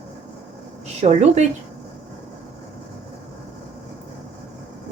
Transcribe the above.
Що любить.